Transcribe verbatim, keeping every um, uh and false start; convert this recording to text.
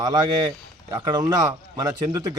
అలాగే అక్కడ ఉన్న మన చందుర్తి.